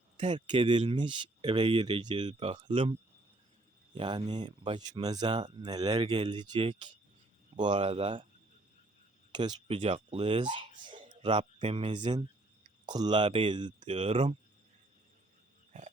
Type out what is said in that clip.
Terk edilmiş eve gireceğiz bakalım. Yani başımıza neler gelecek. Bu arada kös bucaklıyız. Rabbimizin kullarıyız diyorum.